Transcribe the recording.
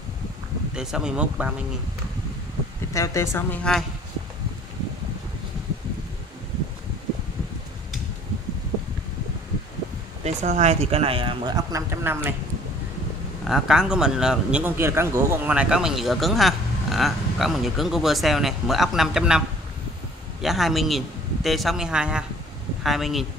T61 30.000. Tiếp theo T62. T62 thì cái này mở ốc 5.5 này. Cán của mình là những con kia là cán gỗ, còn con này cán bằng nhựa cứng ha. Cán bằng nhựa cứng của Vercel này, mở ốc 5.5, giá 20.000. T62 ha, 20.000.